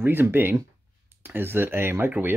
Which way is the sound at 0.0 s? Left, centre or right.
Right.